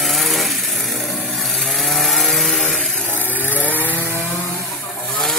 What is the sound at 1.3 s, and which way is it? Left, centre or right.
Chainsaw, centre.